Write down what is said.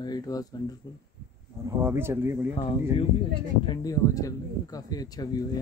It was wonderful. और हवा भी चल रही है बढ़िया, ठंडी। हाँ, व्यू भी अच्छा है, ठंडी हवा चल रही है और काफ़ी अच्छा व्यू है।